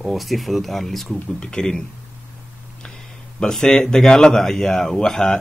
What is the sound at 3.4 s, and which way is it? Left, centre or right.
Speech, centre.